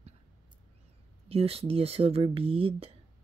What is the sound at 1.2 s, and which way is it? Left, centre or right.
Speech, right.